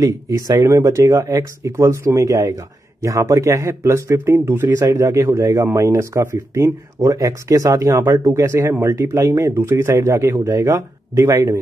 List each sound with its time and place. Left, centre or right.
0.0 s speech: right
9.5 s speech: right